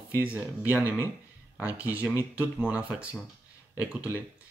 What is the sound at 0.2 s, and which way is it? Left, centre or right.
Speech, centre.